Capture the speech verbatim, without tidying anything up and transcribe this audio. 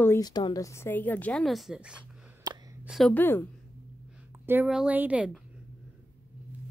Released on the Sega Genesis. So boom, they're related.